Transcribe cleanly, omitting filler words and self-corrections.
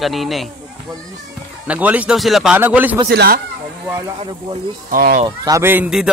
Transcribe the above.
Kanina eh. Nagwalis daw sila pa. Nagwalis ba sila? Wala ka nagwalis. Oo. Sabi hindi daw.